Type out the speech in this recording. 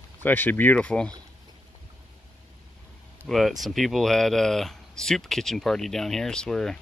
It's actually beautiful. But some people had a soup kitchen party down here. It's where